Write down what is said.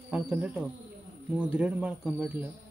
അളക്കണ്ട കേട്ടോ, മോതിരം ഇടുമ്പോൾ അളക്കാൻ പാടില്ല.